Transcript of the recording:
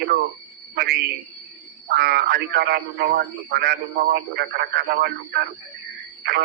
మరి అధికారాలు ఉన్న వాళ్ళు, బలాలు ఉన్న వాళ్ళు, రకరకాల వాళ్ళు ఉంటారు. తర్వాత.